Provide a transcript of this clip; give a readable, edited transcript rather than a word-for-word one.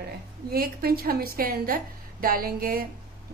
ये एक पिंच हम इसके अंदर डालेंगे।